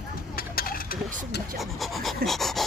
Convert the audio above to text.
我是你讲。